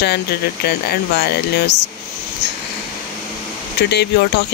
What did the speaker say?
Trend, trend and viral news. Today we are talking.